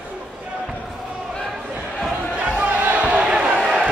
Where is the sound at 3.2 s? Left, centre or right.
Right.